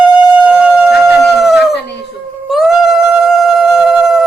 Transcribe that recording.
শাকটা নিয়ে এসো, শাকটা নিয়ে এসো।